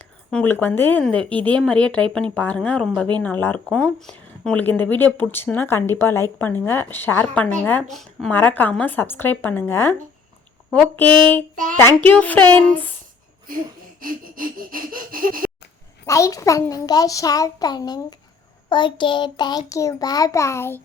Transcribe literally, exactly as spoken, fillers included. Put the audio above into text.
உங்களுக்கு வந்து இந்த இதே மாதிரியே ட்ரை பண்ணி பாருங்கள், ரொம்பவே நல்லாயிருக்கும். உங்களுக்கு இந்த வீடியோ பிடிச்சிருந்தா கண்டிப்பாக லைக் பண்ணுங்கள், ஷேர் பண்ணுங்கள், மறக்காமல் சப்ஸ்கிரைப் பண்ணுங்கள். Okay, thank you friends. Like பண்ணுங்க, ஷேர் பண்ணுங்க. Okay, thank you, bye bye.